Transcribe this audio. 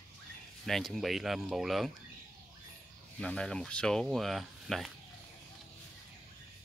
Đang chuẩn bị lên bầu lớn. Đây là một số đây.